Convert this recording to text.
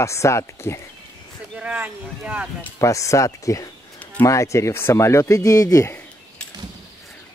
Посадки. Собирание ягод. Посадки матери в самолет. Иди, иди.